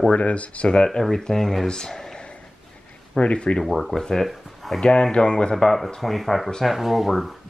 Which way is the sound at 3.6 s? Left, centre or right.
Centre.